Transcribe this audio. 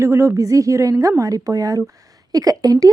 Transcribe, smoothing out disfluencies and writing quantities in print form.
తెలుగులో బిజీ హీరోయిన్గా మారిపోయారు. ఇక ఎన్టీఆర్.